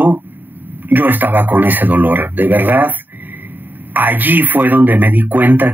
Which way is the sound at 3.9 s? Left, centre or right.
Right.